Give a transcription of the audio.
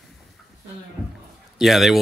Yeah, they will.